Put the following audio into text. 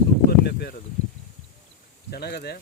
Super Napier ಅದು ಚೆನ್ನಾಗದೆ.